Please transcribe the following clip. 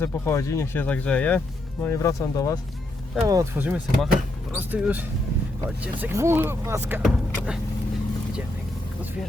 Pochodzi, niech się zagrzeje. No i wracam do Was. Ja otworzymy sobie machę. Po prostu już. Chodźcie, cyk, maska. Idziemy. Otwieramy.